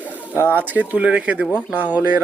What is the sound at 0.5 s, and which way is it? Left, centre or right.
Speech, right.